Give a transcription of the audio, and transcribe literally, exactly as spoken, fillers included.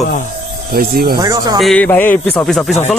ভাই জি ভাই। এই ভাই, এই পিছাও পিছাও পিছাও, চলো।